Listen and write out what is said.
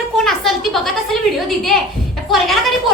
कोण असेल ती बघत असेल व्हिडिओ दिदे, या पोरग्याला कधी.